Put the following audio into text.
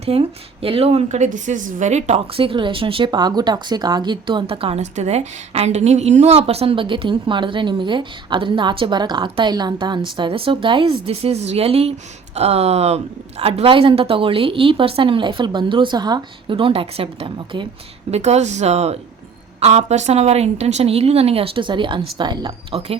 Thing, ಎಲ್ಲೋ ಒಂದು ಕಡೆ this is very toxic relationship ಆಗು ಟಾಕ್ಸಿಕ್ ಆಗಿತ್ತು ಅಂತ ಕಾಣಿಸ್ತಿದೆ. ಆ್ಯಂಡ್ ನೀವು ಇನ್ನೂ ಆ ಪರ್ಸನ್ ಬಗ್ಗೆ ಥಿಂಕ್ ಮಾಡಿದ್ರೆ ನಿಮಗೆ ಅದರಿಂದ ಆಚೆ ಬರೋಕ್ಕೆ ಆಗ್ತಾ ಇಲ್ಲ ಅಂತ ಅನಿಸ್ತಾ ಇದೆ. So guys, this is really advice ಅಂತ ತಗೊಳ್ಳಿ. ಈ ಪರ್ಸನ್ ನಿಮ್ಮ ಲೈಫಲ್ಲಿ ಬಂದರೂ ಸಹ you don't accept them, okay? Because ಆ ಪರ್ಸನ್ ಅವರ ಇಂಟೆನ್ಷನ್ ಈಗಲೂ ನನಗೆ ಅಷ್ಟು ಸರಿ ಅನಿಸ್ತಾ ಇಲ್ಲ, ಓಕೆ.